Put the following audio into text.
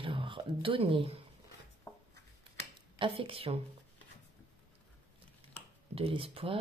Alors, donner, affection, de l'espoir.